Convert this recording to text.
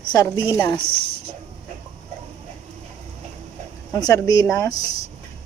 Sardinas. Ang sardinas.